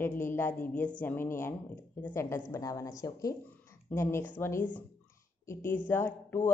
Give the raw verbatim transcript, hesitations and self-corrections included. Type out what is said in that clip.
Leela, Divyesh, Gemini and sentence બનાવવાના છે. Okay, then next one is it is a two.